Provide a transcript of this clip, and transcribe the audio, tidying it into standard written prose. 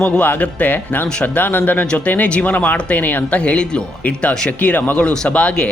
ಮಗು ಆಗತ್ತೆ, ನಾನು ಶ್ರದ್ಧಾನಂದನ ಜೊತೆನೆ ಜೀವನ ಮಾಡ್ತೇನೆ ಅಂತ ಹೇಳಿದ್ಲು. ಇತ್ತ ಶಕೀರ ಮಗಳು ಸಬಾಗೆ.